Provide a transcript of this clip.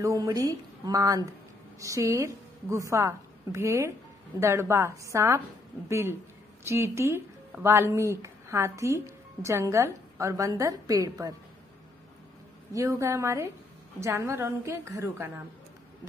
लोमड़ी मांद, शेर गुफा, भेड़ दड़बा, सांप बिल, चींटी वाल्मीकि, हाथी जंगल और बंदर पेड़ पर। ये हो गए हमारे जानवर और उनके घरों का नाम।